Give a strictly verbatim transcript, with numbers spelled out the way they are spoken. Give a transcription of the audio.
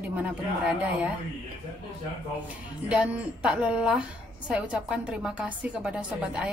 Dimanapun berada ya. Dan tak lelah saya ucapkan terima kasih kepada Sobat Ayah.